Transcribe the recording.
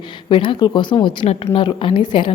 విడాకుల కోసం వచ్చినట్టున్నారు అని శరణ్.